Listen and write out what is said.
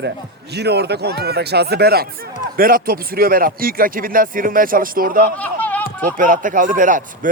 Yine orada kontratak şansı Berat. Berat topu sürüyor Berat. İlk rakibinden sıyrılmaya çalıştı orada. Top Berat'ta kaldı Berat.